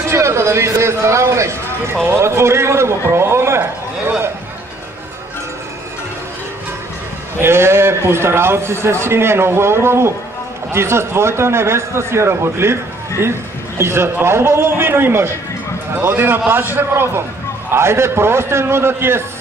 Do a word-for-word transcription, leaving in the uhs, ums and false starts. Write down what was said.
Да видиш да е станало нещо. Отвори го да го пробваме. Е, постарал си се, сине, много е хубаво. Ти с твоята невеста си работлив и, и затова хубаво вино имаш. Година пак ще пробвам. Айде, простено да ти е.